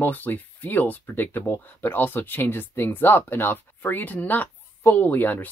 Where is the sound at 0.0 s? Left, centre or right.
Left.